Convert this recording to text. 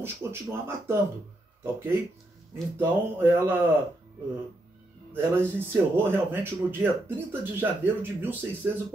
Vamos continuar matando, tá ok? Então ela encerrou realmente no dia 30 de janeiro de 1640.